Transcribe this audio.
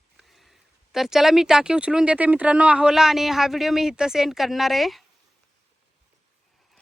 तर चला, मी टाकी उचलून देते मित्रांनो आहोला आणि हा व्हिडिओ मी इथं सेंड करणार आहे.